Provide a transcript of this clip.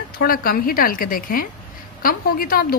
थोड़ा कम ही डाल के देखें, कम होगी तो आप।